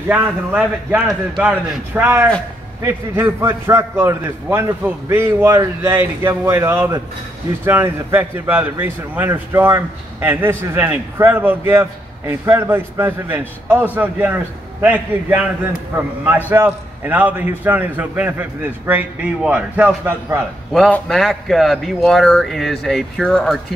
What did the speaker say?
Jonathan Levitt. Jonathan bought an entire 52-foot truckload of this wonderful BeWater today to give away to all the Houstonians affected by the recent winter storm. And this is an incredible gift, incredibly expensive, and oh so generous. Thank you, Jonathan, from myself and all the Houstonians who benefit from this great BeWater. Tell us about the product. Well, Mac, BeWater is a pure artesian.